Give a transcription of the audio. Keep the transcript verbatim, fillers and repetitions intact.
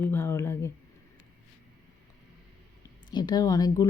ভালো লাগে। এটার অনেকগুলো।